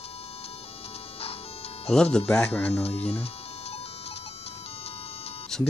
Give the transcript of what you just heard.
I love the background noise, you know? Some